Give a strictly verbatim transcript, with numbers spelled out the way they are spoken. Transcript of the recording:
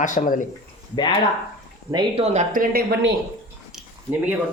ಆಶ್ರಮದಲ್ಲಿ. ಬೇಡ, ನೈಟು ಒಂದು ಹತ್ತು ಗಂಟೆಗೆ ಬನ್ನಿ, ನಿಮಗೆ ಗೊತ್ತ.